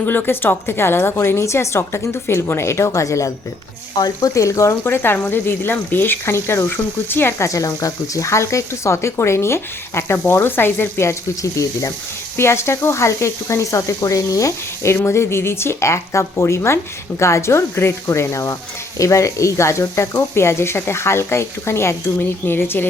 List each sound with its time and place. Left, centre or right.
0.0 s speech: left
7.4 s speech: left
12.4 s speech: left
14.8 s speech: left